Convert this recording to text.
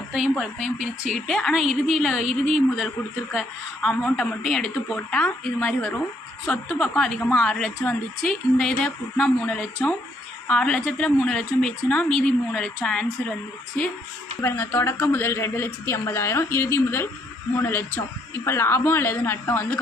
சொத்தையும் பொறுப்பையும் பிரிச்சுக்கிட்டு, ஆனால் இறுதி முதல் கொடுத்துருக்க அமௌண்ட்டை மட்டும் எடுத்து போட்டால் இது மாதிரி வரும். சொத்து பக்கம் அதிகமாக 6 லட்சம் வந்துச்சு. இந்த இதை கூட்டினா 3 லட்சம். 6 லட்சத்தில் 3 லட்சம் போயிடுச்சுன்னா மீதி 3 லட்சம் ஆன்சர் வந்துருச்சு. பாருங்க, தொடக்க முதல் 2,50,000, இறுதி முதல் 3 லட்சம். இப்போ லாபம் அல்லது நட்டம் வந்து.